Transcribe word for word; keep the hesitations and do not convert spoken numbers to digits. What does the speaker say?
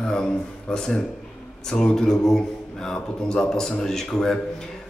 Um, vlastně celou tu dobu a po tom zápase na Žižkově.